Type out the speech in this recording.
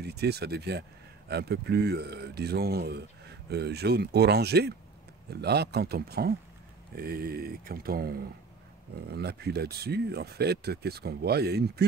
Ça devient un peu plus, disons, jaune orangé. Là, quand on prend et quand on appuie là-dessus, en fait, qu'est-ce qu'on voit? Il y a une pulpe.